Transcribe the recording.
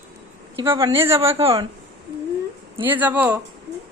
কি বাবা, নিয়ে যাবো এখন? নিয়ে যাব।